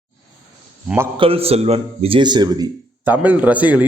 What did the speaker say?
மக்கள் செல்வன் விஜய் சேதுபதி தமிழ் ரசிகர்களின்.